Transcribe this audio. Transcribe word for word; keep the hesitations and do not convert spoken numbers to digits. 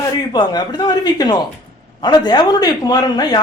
அறிவிப்பாங்க. அப்படிதான் அறிவிக்கணும். ஆனா தேவனுடைய குமாரன்னா.